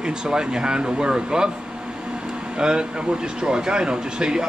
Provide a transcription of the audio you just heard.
Insulating your hand or wear a glove. And we'll just try again. I'll just heat it up.